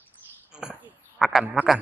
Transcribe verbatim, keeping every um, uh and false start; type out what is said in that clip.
Makan, makan.